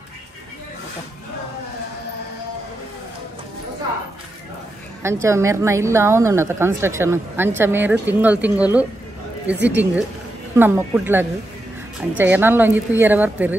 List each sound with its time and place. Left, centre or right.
5.0 s a woman's voice: centre